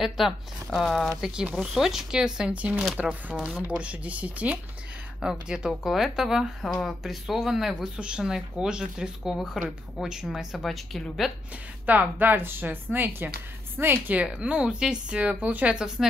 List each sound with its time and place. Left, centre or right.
0.7 s a woman's voice: centre
11.8 s a woman's voice: right
14.2 s speech: centre